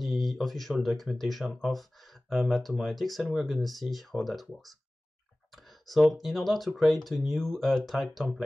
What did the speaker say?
The official documentation of Matomo Analytics, and we're going to see how that works. So in order to create a new tag template,